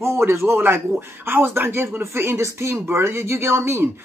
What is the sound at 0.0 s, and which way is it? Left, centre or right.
Speech, right.